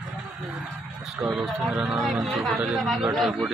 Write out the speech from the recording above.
नमस्कार दोस्तों, मेरा नाम है मंसूर पटेल।